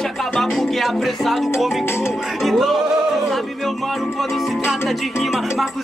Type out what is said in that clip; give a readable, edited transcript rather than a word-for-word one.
Acabar porque é apressado come cru. Então, cê sabe, meu mano, quando se trata de rima, Marcos.